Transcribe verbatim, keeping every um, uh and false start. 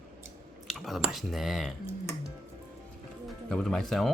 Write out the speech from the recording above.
아빠도 맛있네. 여보도 맛있어요?